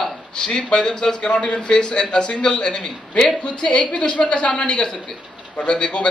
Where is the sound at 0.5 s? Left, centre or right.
Left.